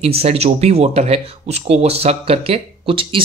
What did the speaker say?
inside जो भी water है उसको वो सक करके कुछ इस